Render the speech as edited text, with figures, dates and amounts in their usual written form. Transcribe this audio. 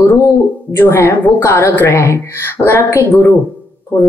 गुरु जो है वो कारक ग्रह हैं। अगर आपके गुरु